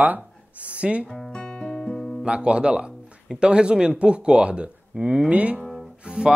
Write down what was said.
Si na corda Lá. Então, resumindo por corda, Mi, Fá,